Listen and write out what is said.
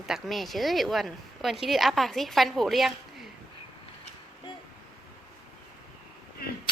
ตักแม่เฉยอ้วนอ้วนคิดดื้ออ้าปากสิฟันผุหรือยัง